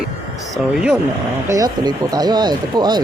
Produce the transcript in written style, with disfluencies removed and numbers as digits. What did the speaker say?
So yun, okay, tuloy po tayo. Ito po.